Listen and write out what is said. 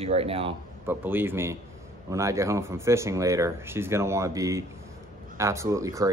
Right now, but believe me, when I get home from fishing later, she's gonna wanna be absolutely crazy.